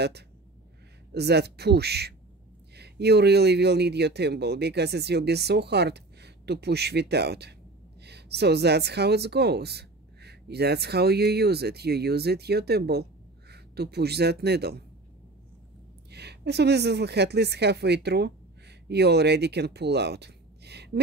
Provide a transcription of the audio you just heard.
That push. You really will need your thimble because it will be so hard to push without. So that's how it goes. That's how you use it. You use it, your thimble, to push that needle. As soon as it's at least halfway through, you already can pull out.